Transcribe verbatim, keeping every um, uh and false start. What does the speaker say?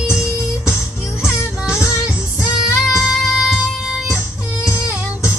You had my heart inside of your hand.